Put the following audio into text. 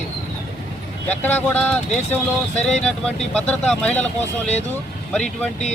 ఎక్కడా కూడా దేశంలో సరైనటువంటి భద్రత మహిళల కోసం లేదు. మరి ఇటువంటి